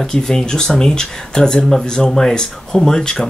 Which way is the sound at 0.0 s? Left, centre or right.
Centre.